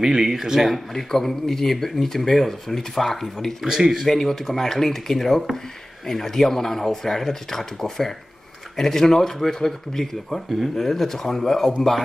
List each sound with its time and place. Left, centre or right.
0.0 s speech: centre
3.6 s speech: centre
4.0 s speech: centre